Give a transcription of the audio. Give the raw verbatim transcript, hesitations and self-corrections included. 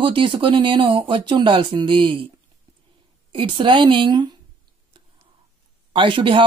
తీసుకొని నేను వచ్చి ఉండాల్సింది. It's raining. I should have.